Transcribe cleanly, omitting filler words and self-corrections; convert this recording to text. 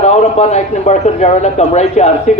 रावरंभा नाईक निंबाळकर ज्यावेळेला कमळाईची आरती.